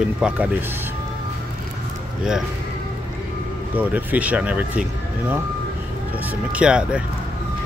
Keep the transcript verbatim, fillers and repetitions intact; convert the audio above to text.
Pack of this. Yeah. Go with the fish and everything, you know. Just see my cat there.